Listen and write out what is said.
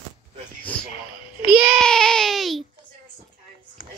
That he was alive. Yay! Because there were sometimes.